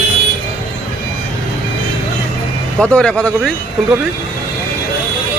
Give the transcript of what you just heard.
কত করে পাতাকপি, ফুলকপি?